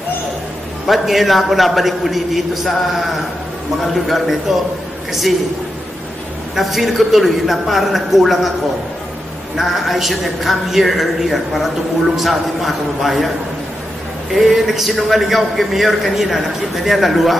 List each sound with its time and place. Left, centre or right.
0.8 s a man's voice: centre
6.5 s a man's voice: centre
9.6 s a man's voice: centre
14.3 s a man's voice: centre